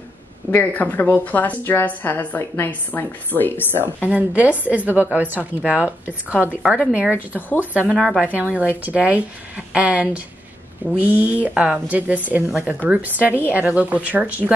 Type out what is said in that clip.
Very comfortable. Plus, dress has like nice length sleeves. So, and then this is the book I was talking about. It's called The Art of Marriage. It's a whole seminar by Family Life Today. And we did this in like a group study at a local church. You